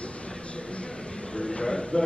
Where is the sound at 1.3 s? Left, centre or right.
Left.